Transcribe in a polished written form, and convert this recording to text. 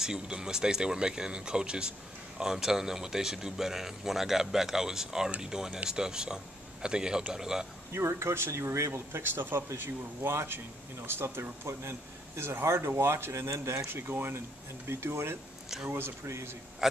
See the mistakes they were making and coaches telling them what they should do better. And when I got back, I was already doing that stuff, so I think it helped out a lot. Coach said you were able to pick stuff up as you were watching, you know, stuff they were putting in. Is it hard to watch it and then to actually go in and be doing it, or was it pretty easy? I